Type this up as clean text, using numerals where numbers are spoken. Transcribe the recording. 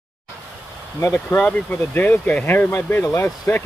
Another crappie for the day. This guy hammered my bait the last second.